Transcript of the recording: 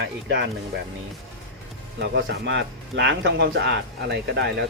อีกด้านหนึ่งแบบนี้ เราก็สามารถล้างทำความสะอาดอะไรก็ได้แล้ว